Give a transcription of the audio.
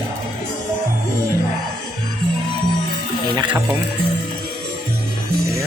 นี่นะครับผม